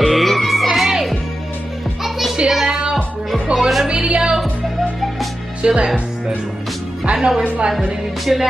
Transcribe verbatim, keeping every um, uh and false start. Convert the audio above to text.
Hey, chill out. We're recording a video. Chill out. That's right. I know it's life, but if you chill out.